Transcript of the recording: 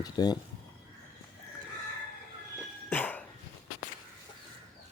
வச்சுட்டேன்.